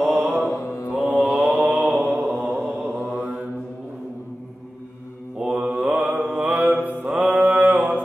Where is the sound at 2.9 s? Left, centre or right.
Right.